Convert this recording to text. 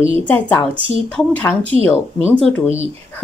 义在早期通常具有民族主义。